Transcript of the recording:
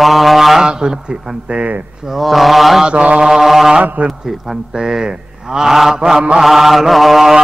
พึงทิพันเต สอสอ พึงทิพันเต อาปมาโล